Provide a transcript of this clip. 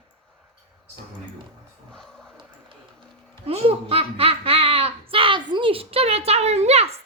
To nie było łatwo. Muhahaha! Zaraz zniszczymy całe miasto!